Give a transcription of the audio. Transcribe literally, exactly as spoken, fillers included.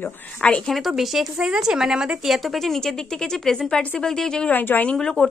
আর এখানে তো বেশি এক্সারসাইজ আছে, মানে আমাদের তিয়াত্তর পেজের নিচের দিক থেকে যে প্রেজেন্ট পার্টিসিপল দিয়ে যে জয়নিংগুলো করতে।